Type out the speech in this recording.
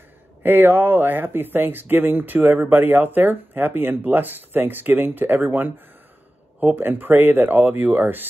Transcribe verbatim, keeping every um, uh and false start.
Hey all, a happy Thanksgiving to everybody out there. Happy and blessed Thanksgiving to everyone. Hope and pray that all of you are